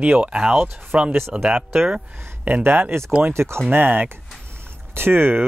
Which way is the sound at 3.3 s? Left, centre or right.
Right.